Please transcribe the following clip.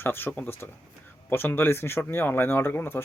750 টাকা। পছন্দ হলে স্ক্রিনশট নিয়ে অনলাইনে অর্ডার করুন অথবা।